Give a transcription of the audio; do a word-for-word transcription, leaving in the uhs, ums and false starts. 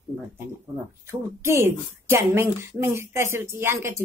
Mboten, kula suci jan ming ming kesucian.